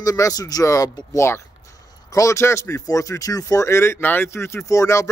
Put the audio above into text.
The message block. Call or text me, 432-488-9334. Now,